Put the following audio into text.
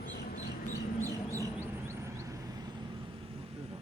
บ่คือดอก